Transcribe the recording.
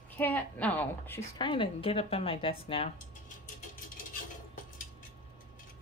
Cat, no. She's trying to get up on my desk now.